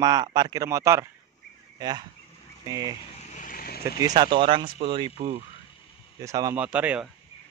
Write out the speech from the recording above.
Parkir motor ya. Nih. Jadi satu orang 10.000 ya, sama motor ya.